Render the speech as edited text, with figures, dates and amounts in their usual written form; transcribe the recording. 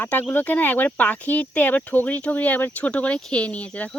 পাতাগুলোকে না একবার পাখিতে একবার ঠকরি ঠকরি একবার ছোট করে খেয়ে নিয়েছে, দেখো।